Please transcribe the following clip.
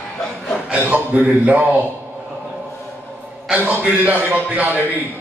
Elhamdülillah. Elhamdülillahi Rabbil Alemin.